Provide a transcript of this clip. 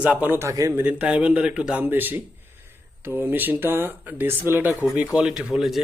জাপানও থাকে, made in তাইওয়ানটার একটু দাম বেশি। তো মেশিনটা ডিসপ্লেটা খুবই কোয়ালিটিফুল, এই যে।